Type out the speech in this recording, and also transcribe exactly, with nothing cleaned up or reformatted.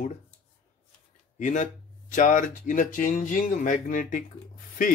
In a charge in a changing magnetic field.